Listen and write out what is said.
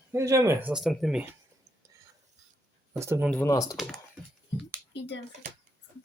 Jedziemy z następnymi. Następną dwunastką. Idę.